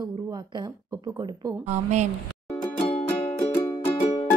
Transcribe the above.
உருவாக்க ஒப்பு கொடுப்போம். ஆமென்.